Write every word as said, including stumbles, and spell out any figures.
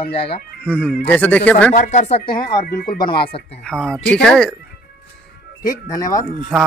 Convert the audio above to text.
बन जाएगा। आप हम्म जैसे देखिए फ्रेंड, संपर्क कर सकते हैं और बिल्कुल बनवा सकते हैं। हाँ ठीक है, ठीक, धन्यवाद। हाँ।